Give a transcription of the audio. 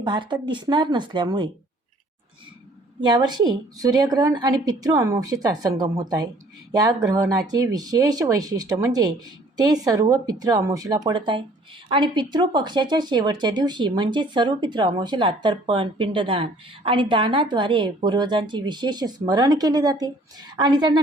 भारतात दिसणार नसल्यामुळे यावर्षी सूर्यग्रहण आणि पितृ अमावस्येचा संगम होत आहे. या ग्रहणाचे विशेष वैशिष्ट्य म्हणजे ते सर्व पितृ अमावस्येला पडत आहे आणि पितृपक्षाच्या शेवटच्या दिवशी म्हणजे सर्व पितृ अमावस्येला तर्पण, पिंडदान आणि दानाद्वारे पूर्वजांचे विशेष स्मरण केले जाते आणि त्यांना.